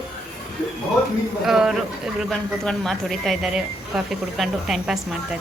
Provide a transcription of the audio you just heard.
ಅವರು ಇಬ್ಬರು ಬಂದು ಕೂತ್ಕೊಂಡು ಮಾತು ಹೊಡಿತಾ ಇದ್ದಾರೆ, ಕಾಫಿ ಕುಡ್ಕೊಂಡು ಟೈಮ್ ಪಾಸ್ ಮಾಡ್ತಾ ಇದ್ದಾರೆ.